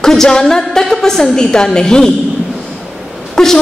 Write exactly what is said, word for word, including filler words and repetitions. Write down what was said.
खजाना तक पसंदीदा नहीं, कुछ।